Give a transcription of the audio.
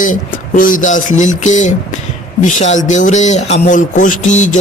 Rohidas Lilke, Vishal Deore, Amol Koshti.